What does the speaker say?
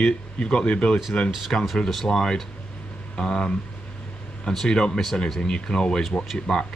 You've got the ability then to scan through the slide, and so you don't miss anything. You can always watch it back.